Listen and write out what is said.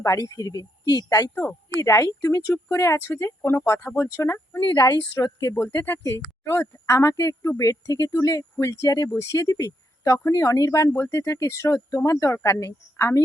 বাড়ি ফিরবে, কি তাই তো? কি রাই, তুমি চুপ করে আছো যে, কোনো কথা বলছো না? উনি রাই স্রোতকে বলতে থাকে, স্রোত আমাকে একটু বেড থেকে তুলে হুইল চেয়ারে বসিয়ে দিবি? তখনই অনির্বাণ বলতে থাকে, স্রোত তোমার দরকার নেই, আমি।